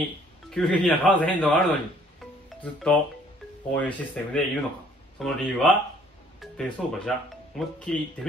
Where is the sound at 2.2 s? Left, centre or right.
Centre.